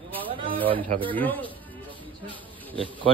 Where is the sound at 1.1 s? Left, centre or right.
Centre.